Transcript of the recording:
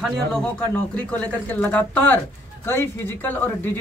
स्थानीय लोगों का नौकरी को लेकर के लगातार कई फिजिकल और डिजिटल।